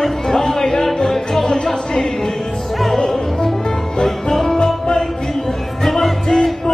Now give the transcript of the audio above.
Va a bailar con el Coco Chasqui.